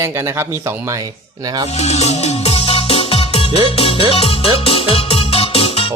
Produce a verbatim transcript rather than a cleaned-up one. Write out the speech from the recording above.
งกันนะครับ มีสองไมค์นะครับ เฮ้เฮ้เฮ้เฮ้